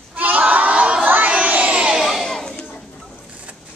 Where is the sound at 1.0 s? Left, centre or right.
Right.